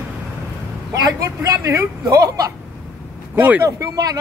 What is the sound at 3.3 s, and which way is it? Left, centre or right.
Speech, right.